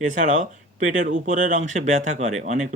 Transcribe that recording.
এছাড়াও পেটের উপরের অংশে ব্যথা করে। অনেক।